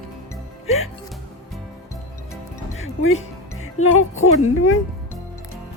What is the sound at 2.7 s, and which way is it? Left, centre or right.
Music, left.